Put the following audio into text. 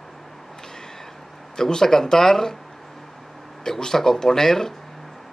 ¿Te gusta cantar? ¿Te gusta componer?